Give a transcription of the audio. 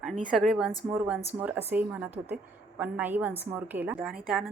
आणि सगळे once more, once more असेही म्हणत होते, पण नाही वन्स मोर केला. आणि त्यानंतर.